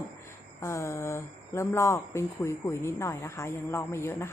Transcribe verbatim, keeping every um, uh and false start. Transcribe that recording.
เอ่อเริ่มลอกเป็นขุยๆนิดหน่อยนะคะ ยังลอกไม่เยอะนะคะ